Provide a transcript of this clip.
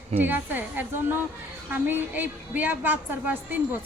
ঠিক আছে? এর জন্য আমি এই বিয়া বাচ্চার বয়স 3 বছর।